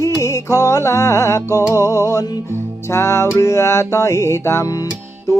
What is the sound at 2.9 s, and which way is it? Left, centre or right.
Speech, left.